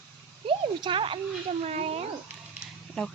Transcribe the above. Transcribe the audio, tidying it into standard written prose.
นี่อยู่เช้าอันจะมาแล้ว เรา